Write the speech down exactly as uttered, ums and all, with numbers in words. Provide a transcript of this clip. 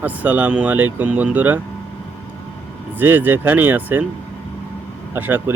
আসসালামু আলাইকুম বন্ধুরা, যে যেখানেই আছেন আশা করি।